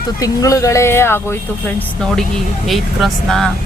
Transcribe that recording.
ತಿಂಗಳುಗಳೇ ಆಗೋಯ್ತು ಫ್ರೆಂಡ್ಸ್. ನೋಡಿ, 8th ಕ್ರಾಸ್ನ.